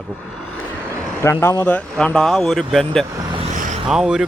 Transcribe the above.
രണ്ടാമത് കണ്ട ആ ഒരു ബെൻഡ്, ആ ഒരു